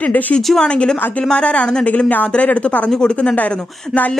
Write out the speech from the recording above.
ഷിജു ആണെങ്കിലും അഖിൽമാരാണെന്നുണ്ടെങ്കിലും നാദ്രയുടെ അടുത്ത് പറഞ്ഞു കൊടുക്കുന്നുണ്ടായിരുന്നു. നല്ല